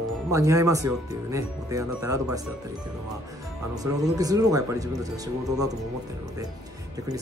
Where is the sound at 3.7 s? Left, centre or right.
Centre.